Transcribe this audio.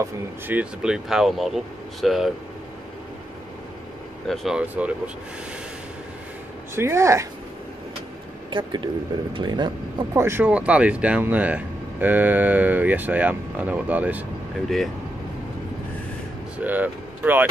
She is the Blue Power model, so that's not what I thought it was. So yeah, cab could do with a bit of a clean up. Not quite sure what that is down there. Yes I am. I know what that is. Oh dear. So, right.